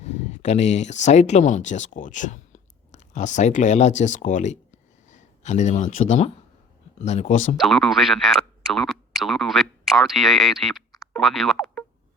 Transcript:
కానీ సైట్లో మనం చేసుకోవచ్చు. ఆ సైట్లో ఎలా చేసుకోవాలి అనేది మనం చూద్దామా? దానికోసం Telugu Vision App. Telugu RTAAT 1 U.